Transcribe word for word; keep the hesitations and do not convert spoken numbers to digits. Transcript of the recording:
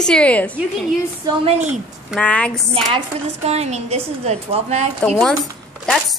Serious. You can use so many mags. Mags for this gun. I mean, this is the twelve mag. You The ones that's.